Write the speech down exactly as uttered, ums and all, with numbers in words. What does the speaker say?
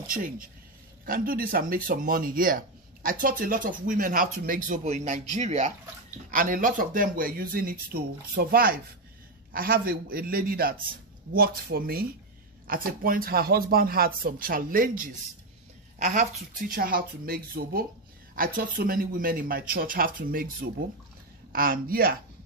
Change. You can do this and make some money. Yeah, I taught a lot of women how to make zobo in Nigeria, and a lot of them were using it to survive. I have a, a lady that worked for me. At a point, her husband had some challenges. I have to teach her how to make zobo. I taught so many women in my church how to make zobo. And yeah.